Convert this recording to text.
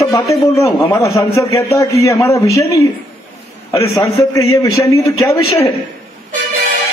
बातें बोल रहा हूं। हमारा सांसद कहता है कि ये हमारा विषय नहीं है। अरे सांसद का ये विषय नहीं है तो क्या विषय है?